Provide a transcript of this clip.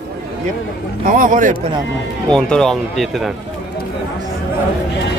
Tamam boryapman. 14 olinibdi 7dan.